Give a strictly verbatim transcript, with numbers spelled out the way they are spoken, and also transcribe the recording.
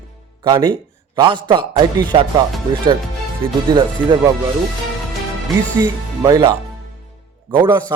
కానీ రాష్ట్ర IT శాఖ మినిస్టర్ శ్రీ దుద్దిళ్ళ శ్రీధర్ బాబు గారు బీసీ మహిళ గౌడ.